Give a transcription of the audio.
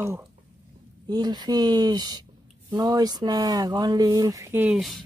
Eel fish, no snake, only eel fish.